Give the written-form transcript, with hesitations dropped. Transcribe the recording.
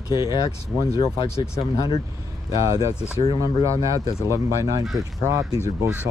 KX1056700. That's the serial number on that. That's 11 by 9 pitch prop. These are both